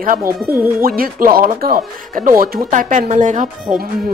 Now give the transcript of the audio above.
ครับผมโอ้โหยึกหล่อแล้วก็กระโดดชูใต้แป้นมาเลยครับผม